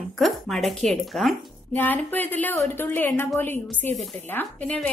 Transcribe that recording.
നമുക്ക് മടക്കിയെടുക്കാം. ഞാനിപ്പോ ഇതിൽ ഒരു തുള്ളി എണ്ണ പോലും യൂസ് ചെയ്തിട്ടില്ല. പിന്നെ